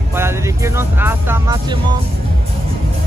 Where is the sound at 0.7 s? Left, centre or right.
Centre.